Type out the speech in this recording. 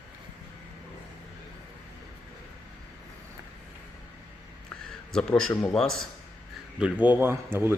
Запрошуємо вас до Львова на вулицю.